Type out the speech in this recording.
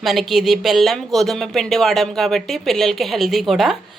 మనకి ఇది బెల్లం గోధుమ పిండి వాడాం కాబట్టి పిల్లలకి హెల్తీ కూడా.